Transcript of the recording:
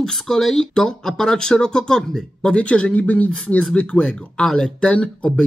Z kolei to aparat szerokokątny. Powiecie, że niby nic niezwykłego, ale ten obejmuje